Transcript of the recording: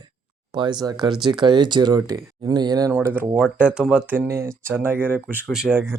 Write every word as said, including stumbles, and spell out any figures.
ಪಾಯಸ, ಕರ್ಜಿಕಾಯಿ, ಚಿರೋಟಿ, ಇನ್ನು ಏನೇನು ಮಾಡಿದ್ರು. ಹೊಟ್ಟೆ ತುಂಬ ತಿನ್ನಿ, ಚೆನ್ನಾಗಿರಿ, ಖುಷಿ ಖುಷಿಯಾಗಿರಿ.